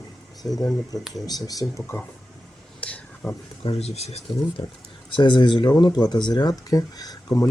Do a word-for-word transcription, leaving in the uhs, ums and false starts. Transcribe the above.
Все ідеально працює. Все, всім пока. А, покажу зі всіх сторон. Так. Все заізольовано, плата зарядки, акумулятор.